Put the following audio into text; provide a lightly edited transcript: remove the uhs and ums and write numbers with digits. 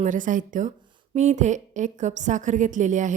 साहित्य, मी इथे 1 कप साखर घेतलेली आहे.